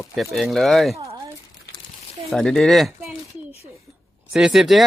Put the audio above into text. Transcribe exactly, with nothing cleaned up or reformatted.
เก็บเองเลย ขอ ใส่ดีๆดิ เป็นสี่สิบ สี่สิบจริง